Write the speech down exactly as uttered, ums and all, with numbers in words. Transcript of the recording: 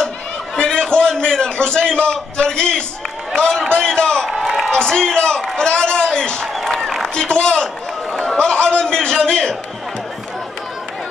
بالإخوان من الحسيمة، ترقيس، دار البيضاء، أصيلة، العرائش، تطوان، مرحبا بالجميع.